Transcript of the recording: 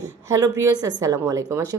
Hello viewers, আসসালামু আলাইকুম। আশা